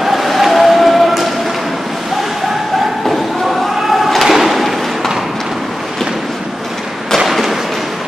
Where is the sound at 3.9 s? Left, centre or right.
Centre.